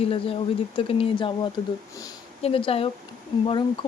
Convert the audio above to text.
যে অভিদীপ্তকে নিয়ে যাবো অত দূর, কিন্তু যাই হোক, বরং খুব।